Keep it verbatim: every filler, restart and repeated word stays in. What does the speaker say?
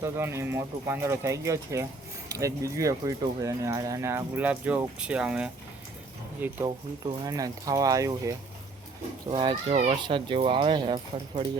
તો ને મોટું પાંદડો થઈ ગયો છે. એક બીજું એ ફૂટ્યું છે એની હારે. અને આ ગુલાબ જો ઉગશે હવે, એ તો ફૂટ્યું એને થવા આવ્યું છે. તો આ જો વરસાદ જેવો આવે છે ફરફડી.